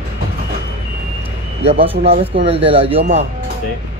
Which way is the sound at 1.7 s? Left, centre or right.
Right.